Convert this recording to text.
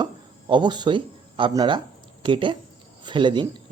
অবশ্যই আপনারা কেটে ফেলে দিন।